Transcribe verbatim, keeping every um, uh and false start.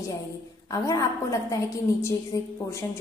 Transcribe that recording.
जाएगी। अगर आपको लगता है कि नीचे से पोर्शन।